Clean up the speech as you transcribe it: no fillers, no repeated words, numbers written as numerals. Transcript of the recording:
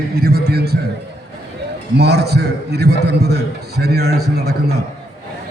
25 March 29 ശനിയാഴ്ച നടക്കുന്ന.